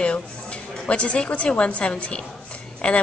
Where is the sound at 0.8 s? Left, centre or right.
Left.